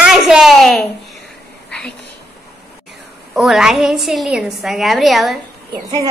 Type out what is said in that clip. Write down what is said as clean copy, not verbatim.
Gente! Olá, gente linda, sou a Gabriela.